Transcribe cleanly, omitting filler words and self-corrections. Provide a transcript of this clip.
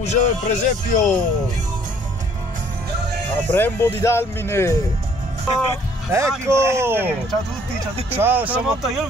Museo del Presepio a Brembo di Dalmine. Ecco! Ciao a tutti, ciao a tutti. Ciao, sono io.